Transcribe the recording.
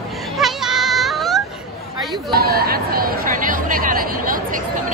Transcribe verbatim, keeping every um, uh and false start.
Hey y'all! Are you vlogging? I told Charnel, they got an Elotex coming.